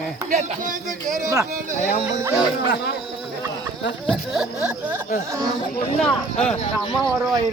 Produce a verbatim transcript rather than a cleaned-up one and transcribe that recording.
வா. பொண்ணா அம்மா வருவா.